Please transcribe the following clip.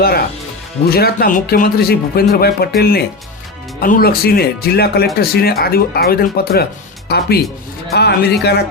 દ્વારા ગુજરાતના મુખ્યમંત્રી શ્રી ભૂપેન્દ્રભાઈ પટેલને અનુલક્ષીને જિલ્લા કલેક્ટરશ્રીને આવેદનપત્ર આપી આ અમેરિકાના.